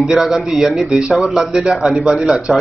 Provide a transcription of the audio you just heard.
इंदिरा गांधी यांनी देशावर लादलेल्या आणीबाणीला.